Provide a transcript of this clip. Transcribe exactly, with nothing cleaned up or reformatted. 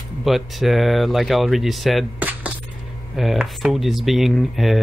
But uh, like I already said, uh, food is being uh,